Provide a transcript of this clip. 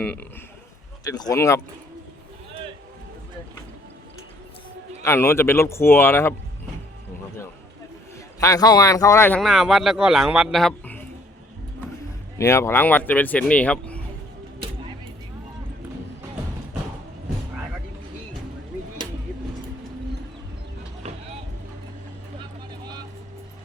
เป็นขนครับ ด้านโน้นจะเป็นรถครัวนะครับ ทางเข้างานเข้าได้ทั้งหน้าวัดแล้วก็หลังวัดนะครับ เนี่ยครับหลังวัดจะเป็นเส้นนี้ครับ